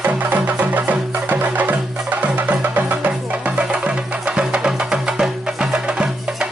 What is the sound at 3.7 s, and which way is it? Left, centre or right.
Music, centre.